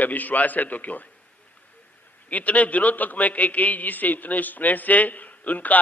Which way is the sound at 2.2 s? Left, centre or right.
Left.